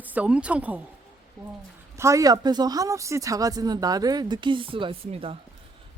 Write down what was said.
진짜 엄청 커. 바위 앞에서 한없이 작아지는 나를 느끼실 수가 있습니다.